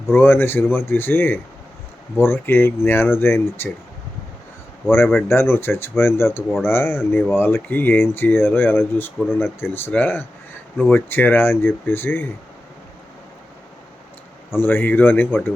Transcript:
Bro అనే cinema తీసి బుర్రకి జ్ఞానోదయాన్ని ఇచ్చాడు. ఒరే బిడ్డ, నువ్వు చచ్చిపోయిన తర్వాత కూడా నీ వాళ్ళకి ఏం చేయాలో ఎలా చూసుకోవాలో నాకు తెలుసురా, నువ్వు వచ్చేరా అని చెప్పేసి అందులో హీరోని పట్టుకు.